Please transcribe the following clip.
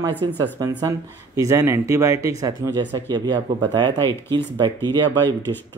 Mycin suspension is an antibiotic. साथियों जैसा कि अभी आपको बताया था, it kills bacteria by